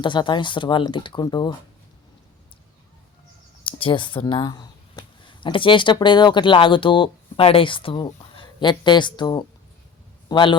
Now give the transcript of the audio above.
సతాయిస్తారు వాళ్ళని తిట్టుకుంటూ చేస్తున్నా. అంటే చేసేటప్పుడు ఏదో ఒకటి లాగుతూ పడేస్తూ ఎత్తేస్తూ వాళ్ళు.